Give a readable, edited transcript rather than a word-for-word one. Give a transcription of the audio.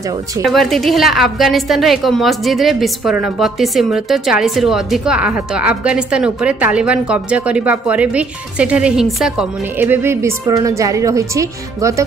ଯାଉଛି। ପରବର୍ତ୍ତୀଟି ହେଲା ଆଫଗାନିସ୍ତାନର ଏକ ମସଜିଦରେ ବିସ୍ଫୋରଣ, 32 ମୃତ, 40ରୁ ଅଧିକ ଆହତ। ଆଫଗାନିସ୍ତାନ ଉପରେ ତାଲିବାନ କବ୍ଜା କରିବା ପରେ ବି ସେଠାରେ ହିଂସା କମୁନି। ଏବେ ବି ବିସ୍ଫୋରଣ ଜାରି ରହିଛି। ଗତ।